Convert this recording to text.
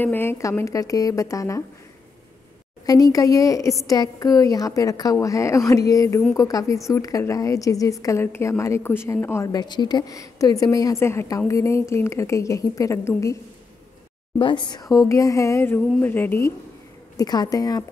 में कमेंट करके बताना। हनी का ये स्टैक यहाँ पे रखा हुआ है और ये रूम को काफ़ी सूट कर रहा है, जिस जिस कलर के हमारे कुशन और बेडशीट है। तो इसे मैं यहाँ से हटाऊंगी नहीं, क्लीन करके यहीं पे रख दूँगी। बस हो गया है रूम रेडी, दिखाते हैं आपको।